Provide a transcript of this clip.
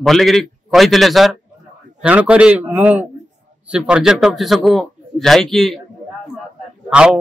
ବୋଲିକିରି କହିଥିଲେ ସାର୍। ତେଣୁକରି ମୁଁ ସେ ପ୍ରୋଜେକ୍ଟ ଅଫିସକୁ ଯାଇକି ଆଉ।